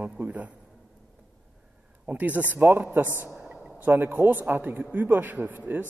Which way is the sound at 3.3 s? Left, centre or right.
Centre.